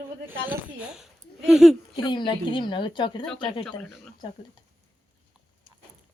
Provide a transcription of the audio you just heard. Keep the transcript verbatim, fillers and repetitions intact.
কালো কি? ক্রিম না, ক্রিম না, chocolate, chocolate, chocolate.